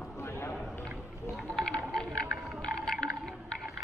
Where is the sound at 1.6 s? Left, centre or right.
Centre.